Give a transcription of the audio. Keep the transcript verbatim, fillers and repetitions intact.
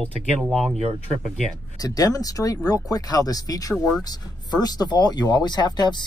To get along your trip again. To demonstrate real quick how this feature works, first of all, you always have to have